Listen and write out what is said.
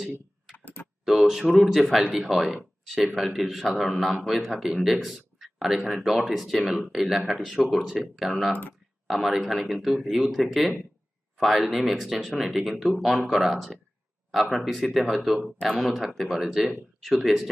তো শুরুর যে ফাইলটি হয় সেই ফাইলটির সাধারণ নাম হয়ে থাকে ইন্ডেক্স, আর এখানে .html এই লেখাটি শো করছে, কেননা আমার এখানে কিন্তু ভিউ থেকে file name extension এটি কিন্তু অন করা আছে। আপনার পিসিতে হয়তো এমনও থাকতে পারে যে শুধু।